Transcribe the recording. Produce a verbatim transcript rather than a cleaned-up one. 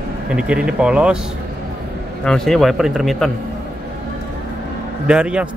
Yang di kiri ini polos, yang di sini wiper intermittent. Dari yang